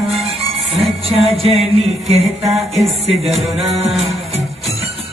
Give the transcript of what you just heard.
सच्चा जैनी कहता इससे डरो ना।